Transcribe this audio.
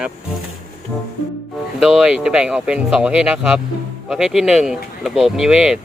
โดยจะแบ่งออกเป็น 2 ประเภทนะครับ ประเภทที่ 1 ระบบนิเวศ